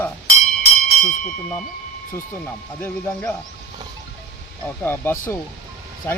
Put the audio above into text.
చూసుకుంటున్నాము, చూస్తున్నాం. అదేవిధంగా ఒక బస్సు.